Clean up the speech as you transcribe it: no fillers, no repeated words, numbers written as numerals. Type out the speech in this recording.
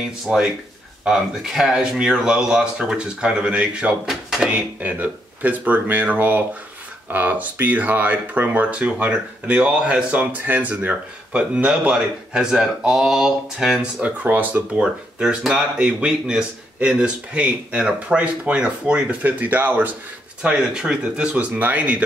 Paints like the Cashmere Low Luster, which is kind of an eggshell paint, and the Pittsburgh Manor Hall, Speed High, Promar 200, and they all have some 10s in there, but nobody has that all 10s across the board. There's not a weakness in this paint, and a price point of $40 to $50. To tell you the truth, if this was $90,